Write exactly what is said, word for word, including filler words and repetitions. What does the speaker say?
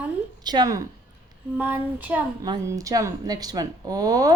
చం. మంచం. మంచం. Next one. ఓ.